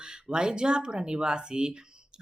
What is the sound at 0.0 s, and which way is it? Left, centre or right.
Speech, right.